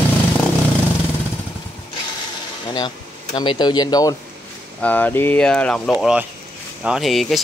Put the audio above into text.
Đây nè, 54 yên đôn, đi lòng độ rồi. Đó thì cái.